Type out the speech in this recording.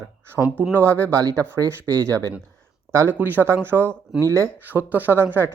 সম্পূর্ণভাবে বালিটা ফ্রেশ পেয়ে যাবেন। তাহলে 20% নিলে 70% একটা।